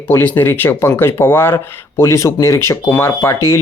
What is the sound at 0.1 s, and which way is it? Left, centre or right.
Speech, left.